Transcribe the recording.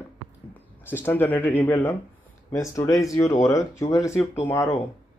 System generated email now means today is your oral, you will receive tomorrow.